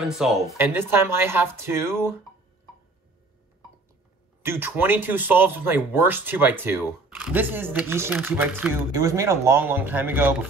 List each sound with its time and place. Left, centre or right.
0.0 s speech: centre
4.5 s speech: centre